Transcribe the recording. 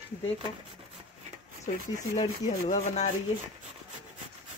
देखो छोटी सी लड़की हलवा बना रही है।